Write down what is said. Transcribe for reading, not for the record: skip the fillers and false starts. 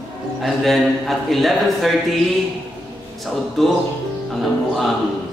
And then at 11:30 sa udto ang amuang.